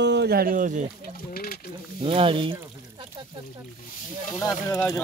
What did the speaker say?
ঝাড়ি হচ্ছে হাড়ি।